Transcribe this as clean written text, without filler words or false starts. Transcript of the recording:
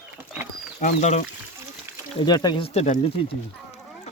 আম ধরো, এই যে একটা কিছুতে ডাল দিতে।